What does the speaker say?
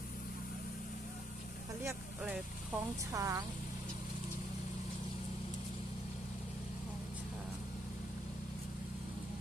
เขาเรียกอะไรคลองช้าง คลองช้าง